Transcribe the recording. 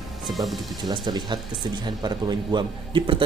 Sebab begitu jelas terlihat kesedihan para pemain Guam di pertandingan.